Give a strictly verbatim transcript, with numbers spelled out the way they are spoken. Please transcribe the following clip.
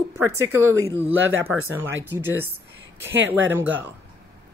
Particularly love that person, like you just can't let them go.